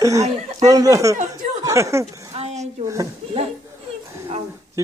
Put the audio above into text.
Ai, ai, chu le.